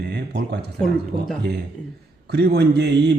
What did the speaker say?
볼 관자 써가지고. 보다. 예. 그리고 이제 이